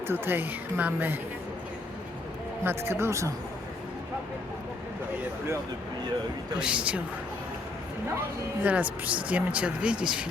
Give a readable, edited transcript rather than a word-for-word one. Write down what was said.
Tutaj mamy Matkę Bożą. Kościół. Zaraz przyjdziemy Cię odwiedzić.